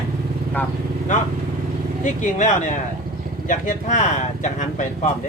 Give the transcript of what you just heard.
ครับ เนาะ ที่จริงแล้วเนี่ย อยากเฮ็ดผ้าจังหันไปพร้อมเด้